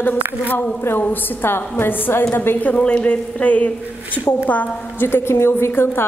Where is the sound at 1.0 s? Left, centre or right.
Left.